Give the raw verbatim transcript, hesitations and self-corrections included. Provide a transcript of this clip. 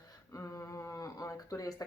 mm, który jest